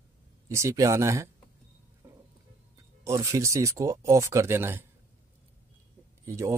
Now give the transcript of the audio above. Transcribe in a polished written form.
इसी पे आना है और फिर से इसको ऑफ कर देना है। ये जो ऑफ।